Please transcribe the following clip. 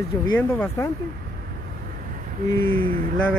Lloviendo bastante y la